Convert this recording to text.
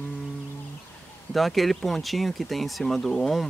Então aquele pontinho que tem em cima do Om,